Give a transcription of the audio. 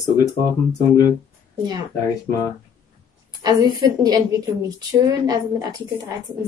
Zugetroffen, zum Glück. Ja. Sag ich mal. Also wir finden die Entwicklung nicht schön, also mit Artikel 13 und